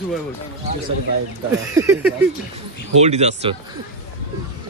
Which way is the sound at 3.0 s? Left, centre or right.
Right.